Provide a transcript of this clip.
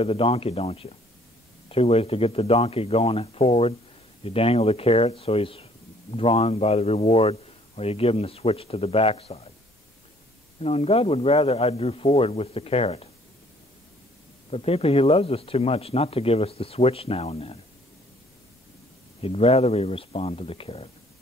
The donkey, don't you? Two ways to get the donkey going forward. You dangle the carrot so he's drawn by the reward, or you give him the switch to the backside. You know, and God would rather I drew forward with the carrot. But people, He loves us too much not to give us the switch now and then. He'd rather we respond to the carrot.